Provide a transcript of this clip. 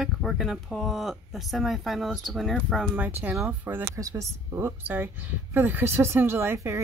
We're gonna pull the semi-finalist winner from my channel for the Christmas, for the Christmas in July Fairy.